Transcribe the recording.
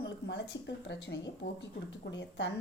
உங்களுக்கு மலச்சிக்கல் பிரச்சனையை போக்கி கொடுக்கக்கூடிய தன்மை.